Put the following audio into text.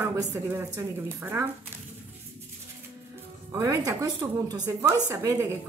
Queste rivelazioni che vi farà. Ovviamente a questo punto, se voi sapete che